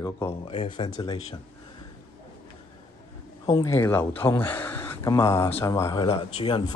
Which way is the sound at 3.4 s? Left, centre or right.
Centre.